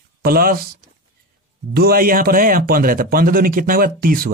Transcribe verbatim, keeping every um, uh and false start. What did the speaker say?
Plus दो Y यहाँ पर है, यहाँ पंद्रह है, तो पंद्रह दूनी कितना हुआ तीस हुआ।